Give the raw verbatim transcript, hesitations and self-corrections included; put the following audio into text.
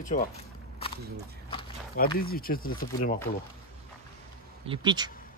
Ceva. Adeziv, ce trebuie să punem acolo? Lipici.